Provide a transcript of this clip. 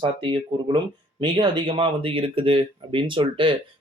சாத்தியக்கூறுகளும் மிக அதிகமாக வந்து இருக்குது அப்படின்னு சொல்லிட்டு.